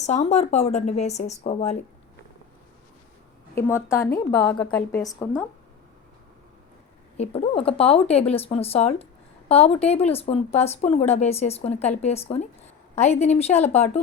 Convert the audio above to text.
సాంబార్ పౌడర్ని వేసేసుకోవాలి. ఈ మొత్తాన్ని బాగా కలిపేసుకుందాం. ఇప్పుడు ఒక పావు table spoon salt, పావు టేబుల్ స్పూన్ పసుపును కూడా వేసేసుకొని కలిపేసుకొని 5 నిమిషాల పాటు.